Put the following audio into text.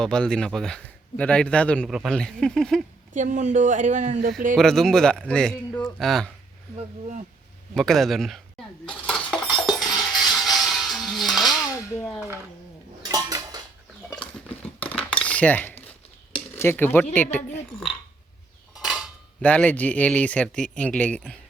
ಬಲ್ದಿನ ಪಗ right ದಾದುಂಡು ಪೂರ ಪಲ್ಲೆ. ಚೆಮ್ಮುಂಡು, ಅರಿವನುಂಡು, plate. ಪೂರ ದುಂಬುದ ಲೇ. ಹಾಂ, ಬೊಕ್ಕದಾದುಂಡು. ಶೇ ಚೆಕ್ ಬೊಟ್ಟಿಟ್ಟು ದಾಲೇಜಿ ಏಲಿ ಈ ಸರ್ತಿ ಎಂಕ್ಲೆಗ್.